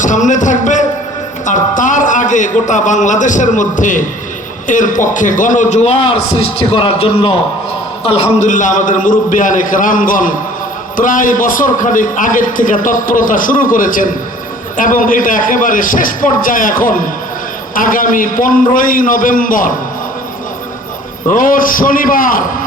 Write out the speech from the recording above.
সামনে থাকবে। আর তার আগে গোটা বাংলাদেশের মধ্যে এর পক্ষে গণজোয়ার সৃষ্টি করার জন্য আলহামদুলিল্লাহ আমাদের মুরব্বিয়ানে কেরামগণ প্রায় বছর খানিক আগের থেকে তৎপরতা শুরু করেছেন এবং এটা একেবারে শেষ পর্যায়ে এখন আগামী 15ই নভেম্বর রোজ শনিবার।